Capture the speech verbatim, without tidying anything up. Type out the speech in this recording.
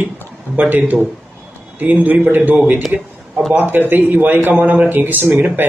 बटे दो, तीन दूरी बटे दो हो गई, ठीक है। अब बात करते हैं वाई का मान हम रखेंगे किसमें?